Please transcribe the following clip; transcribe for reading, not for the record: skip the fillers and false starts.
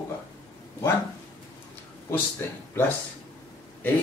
होगा 1, पूछते हैं प्लस।